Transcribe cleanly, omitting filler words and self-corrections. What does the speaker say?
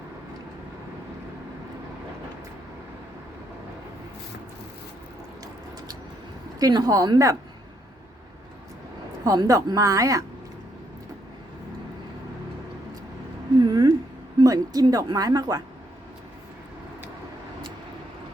กลิ่นหอมแบบ หอมดอกไม้อ่ะ เหมือนกินดอกไม้มากกว่า